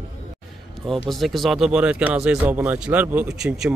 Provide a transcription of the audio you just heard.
Hop, bizni kuzatib borayotgan aziz obunachilar, bu 3.